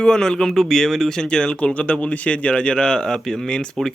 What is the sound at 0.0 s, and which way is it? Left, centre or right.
Speech, centre.